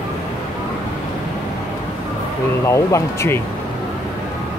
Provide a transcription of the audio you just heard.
Lẩu băng chuyền.